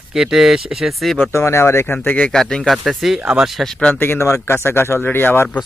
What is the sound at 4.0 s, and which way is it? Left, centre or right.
Speech, left.